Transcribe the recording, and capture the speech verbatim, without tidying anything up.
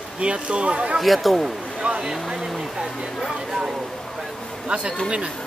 เฮียโต เฮียโต เอาใส่ถุงให้หน่อย。